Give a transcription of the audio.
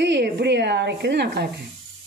எப்படி அரைக்கிறது நான் காட்டுறேன்.